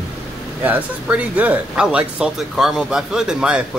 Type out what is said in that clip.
Yeah, this is pretty good. I like salted caramel, but I feel like they might have put